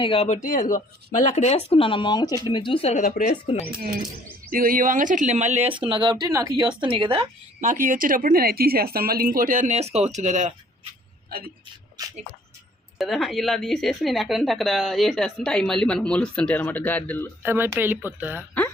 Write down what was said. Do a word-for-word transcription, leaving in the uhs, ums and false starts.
కాబట్టి అదిగో మళ్ళీ అక్కడ వేసుకున్నాను అమ్మ వంగ చెట్లు, మీరు చూసారు కదా అప్పుడు వేసుకున్నాను. ఇదిగో ఈ వంగ చెట్లు నేను మళ్ళీ వేసుకున్నా కాబట్టి నాకు ఇవి వస్తున్నాయి కదా, నాకు ఇవి వచ్చేటప్పుడు నేను అవి తీసేస్తాను, మళ్ళీ ఇంకోటి ఏదైనా వేసుకోవచ్చు కదా అది కదా. ఇలా తీసేసి నేను ఎక్కడంటే అక్కడ వేసేస్తుంటే అవి మళ్ళీ మనకు మొలుస్తుంటాయి అనమాట గార్డెన్లో. అది మరి పేలిపోతుందా?